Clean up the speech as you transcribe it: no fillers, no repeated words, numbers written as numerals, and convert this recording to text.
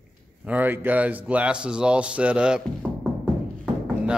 All right, guys, glass is all set up.